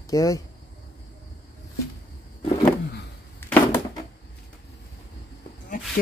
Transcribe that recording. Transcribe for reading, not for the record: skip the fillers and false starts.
Chơi.